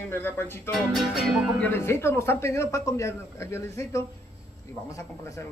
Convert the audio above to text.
¿Verdad, Panchito? Seguimos con violincito, nos están pidiendo para con el violincito. Y vamos a complacer.